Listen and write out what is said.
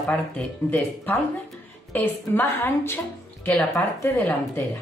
La parte de espalda es más ancha que la parte delantera.